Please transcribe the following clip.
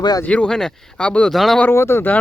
ભાઈ આ જીરું છે ને, આ બધું ધાણાવાળું હતું ને.